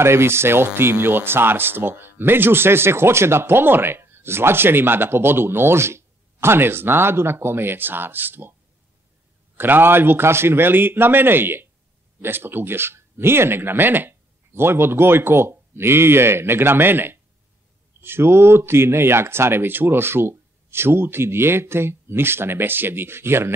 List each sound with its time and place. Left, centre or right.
0.0 s speech: right
9.6 s speech: right